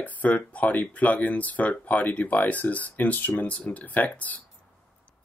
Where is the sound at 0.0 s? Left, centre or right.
Left.